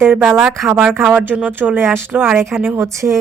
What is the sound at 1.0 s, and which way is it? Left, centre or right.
Speech, right.